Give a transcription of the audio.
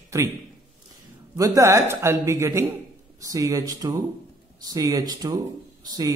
3. With that, I'll be getting CH2, CH2, CH.